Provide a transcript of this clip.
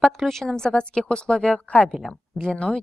подключенным в заводских условиях кабелем длиной